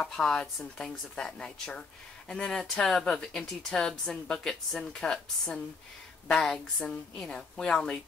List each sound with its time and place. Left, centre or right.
0.1 s speech: centre